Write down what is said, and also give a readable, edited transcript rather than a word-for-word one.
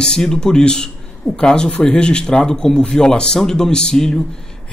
Por isso. O caso foi registrado como violação de domicílio.